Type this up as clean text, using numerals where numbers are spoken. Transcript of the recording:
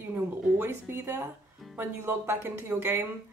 You know will always be there when you log back into your game.